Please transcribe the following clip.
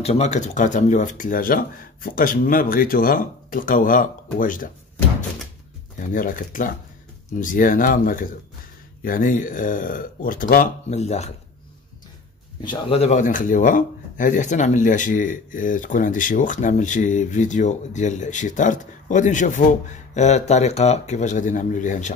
نتوما كتبقى تعملوها في الثلاجة، فوقاش ما بغيتوها تلقاوها واجدة، يعني راه كتطلع مزيانه، ما يعني ورطبه من الداخل. ان شاء الله دابا غادي نخليوها هذه حتى نعمل ليها شي تكون عندي شي وقت نعمل شي فيديو ديال شي tarte، وغادي نشوفوا الطريقة كيفاش غادي نعملوا ليها ان شاء.